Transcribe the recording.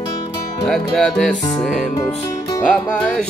Agradecemos a